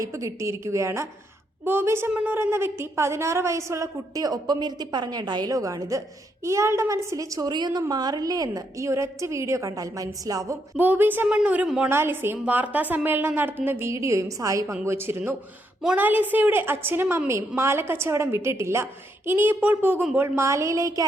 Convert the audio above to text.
കിട്ടിയിരിക്കുകയാണ്. ബോബി ചെമ്മണ്ണൂർ എന്ന വ്യക്തി 16 വയസ്സുള്ള കുട്ടിയെ ഒപ്പമിരുത്തി പറഞ്ഞ ഡയലോഗാണിത്. ഇയാളുടെ മനസ്സിൽ ചൊറിയൊന്നും മാറില്ലേ എന്ന് ഈ ഒരൊറ്റ വീഡിയോ കണ്ടാൽ മനസ്സിലാവും. ബോബി ചെമ്മണ്ണൂരും മൊണാലിസയും വാർത്താ സമ്മേളനം നടത്തുന്ന വീഡിയോയും സായി പങ്കുവച്ചിരുന്നു. മൊണാലിസയുടെ അച്ഛനും അമ്മയും മാലക്കച്ചവടം വിട്ടിട്ടില്ല. ഇനിയിപ്പോൾ പോകുമ്പോൾ മാലയിലേക്ക്.